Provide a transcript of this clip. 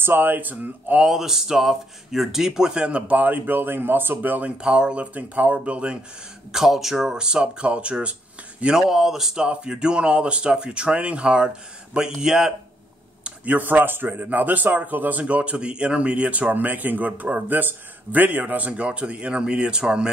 Sites and all the stuff. You're deep within the bodybuilding, muscle building, powerlifting, powerbuilding culture or subcultures. You know all the stuff. You're doing all the stuff. You're training hard, but yet you're frustrated. Now, this article doesn't go to the intermediates who are making good, or this video doesn't go to the intermediates who are